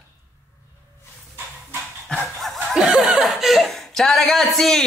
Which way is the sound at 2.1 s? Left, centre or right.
Centre.